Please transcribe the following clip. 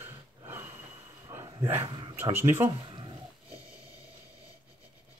Ja, tager en sniffer.